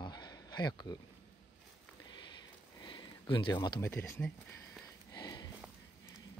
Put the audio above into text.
早く軍勢をまとめてですね。